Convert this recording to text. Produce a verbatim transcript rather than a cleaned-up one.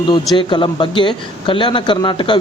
J ಕಲಂ ಬಗ್ಗೆ ಕಲ್ಯಾಣ ಕರ್ನಾಟಕ.